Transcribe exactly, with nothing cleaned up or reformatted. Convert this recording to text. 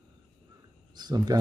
Some kind